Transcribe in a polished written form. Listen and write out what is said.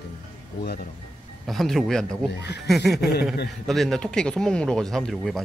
때문에 오해하더라고요. 아, 사람들이 오해한다고? 네. 나도 옛날 토케이가 손목 물어가지고 사람들이 오해 많이.